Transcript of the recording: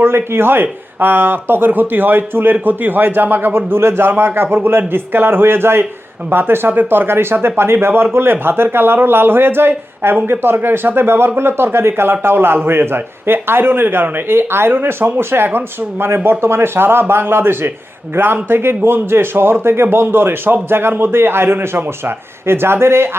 করলে কি হয়, ত্বকের ক্ষতি হয়, চুলের ক্ষতি হয়, জামা কাপড় ধুলে জামা কাপড়গুলো ডিসকালার হয়ে যায়, ভাতের সাথে তরকারির সাথে পানি ব্যবহার করলে ভাতের কালারও লাল হয়ে যায় এবং কি তরকারির সাথে ব্যবহার করলে তরকারির কালারটাও লাল হয়ে যায় এই আয়রনের কারণে। এই আয়রনের সমস্যা এখন মানে বর্তমানে সারা বাংলাদেশে গ্রাম থেকে গঞ্জে, শহর থেকে বন্দরে সব জায়গার মধ্যে এই আয়রনের সমস্যা। যাদের এই